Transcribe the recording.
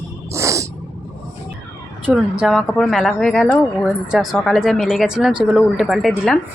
চলুন, জামা কাপড় মেলা হয়ে গেল। যা সকালে যা মেলে গেছিলাম সেগুলো উল্টে পাল্টে দিলাম।